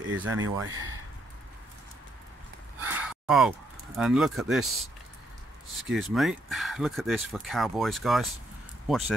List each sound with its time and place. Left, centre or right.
0.0 s speech: right
2.8 s a sound: centre
5.9 s speech: centre